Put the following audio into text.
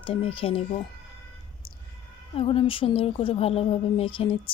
মেখে নেব। এখন আমি সুন্দর করে ভালোভাবে মেখে নিচ্ছি।